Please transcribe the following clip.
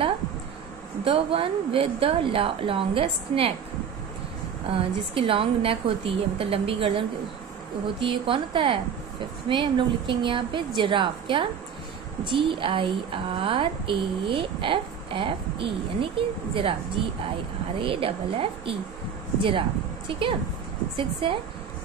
The one with the longest neck, जिसकी long neck होती है, मतलब लंबी गर्दन होती है, कौन होता है? फिफ्थ में हम लोग लिखेंगे यहाँ पे जिराफ। क्या? GIRAFFE, यानी कि giraffe, GIRAFFE, giraffe. ठीक है। सिक्स है।